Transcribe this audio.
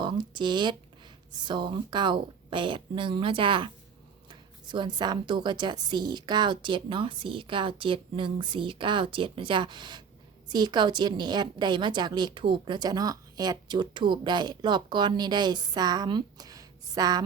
27 29 81 เนาะจ้า ส่วน 3 ตัวก็จะ 497 เนาะ 497 1497 เนาะจ้า 497 นี่แอดได้มาจากเลขธูปเนาะจ้ะเนาะ แอดจุดธูปได้ รอบก่อนนี่ได้ 3 3